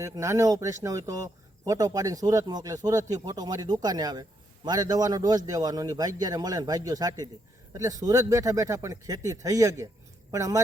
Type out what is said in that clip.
એક નાનો એવો પ્રશ્ન હોય તો ફોટો પાડીને સુરત મોકલે, સુરતથી ફોટો મારી દુકાને આવે, મારે દવાનો ડોઝ દેવાનો ને ભાગ્યને મળે ને ભાગ્યો છાંટી દે. એટલે સુરત બેઠા બેઠા પણ ખેતી થઈ શકે. પણ અમારે.